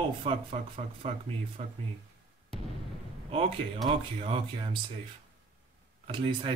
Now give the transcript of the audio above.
Oh, fuck, fuck, fuck, fuck me, fuck me. Okay, okay, okay, I'm safe. At least I